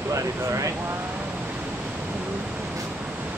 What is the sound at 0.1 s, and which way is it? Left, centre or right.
Speech, right.